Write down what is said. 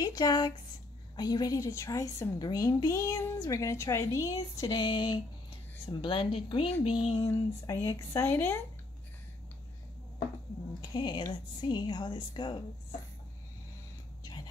Hey Jax, are you ready to try some green beans? We're going to try these today. Some blended green beans. Are you excited? Okay, let's see how this goes. Try